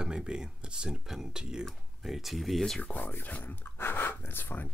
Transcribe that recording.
That may be. That's independent to you. Maybe TV is your quality time. That's fine.